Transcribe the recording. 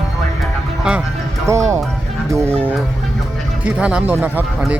อ่ะก็อยู่ ที่ท่าน้ำนนท์นะครับ อันนี้